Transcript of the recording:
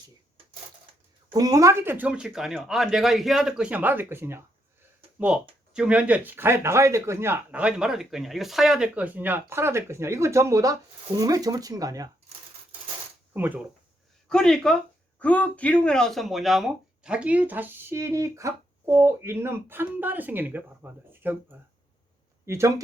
궁금하기 때문에 점을 칠 거 아니에요. 아, 내가 이거 해야 될 것이냐, 말아야 될 것이냐. 뭐, 지금 현재 나가야 될 것이냐, 나가지 말아야 될 것이냐, 이거 사야 될 것이냐, 팔아야 될 것이냐. 이거 전부 다 궁금해 점을 치는 거 아니야. 근본적으로. 그러니까 그 기록에 나와서 뭐냐면 자기 자신이 갖고 있는 판단이 생기는 거야. 바로 판단. 이 점.